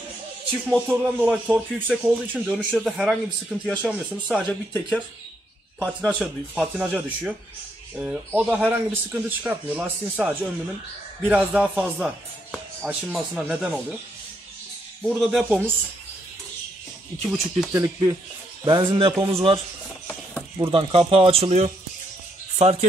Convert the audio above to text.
Çift motordan dolayı torku yüksek olduğu için dönüşlerde herhangi bir sıkıntı yaşamıyorsunuz. Sadece bir teker patinaja düşüyor. O da herhangi bir sıkıntı çıkartmıyor. Lastiğin sadece ömrünün biraz daha fazla aşınmasına neden oluyor. Burada depomuz 2,5 litrelik bir benzin depomuz var. Buradan kapağı açılıyor. Fark